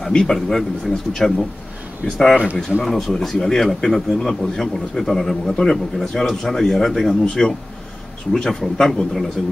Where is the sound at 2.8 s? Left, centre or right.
Centre.